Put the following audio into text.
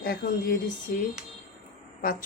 এখন দিয়ে দিচ্ছি 5।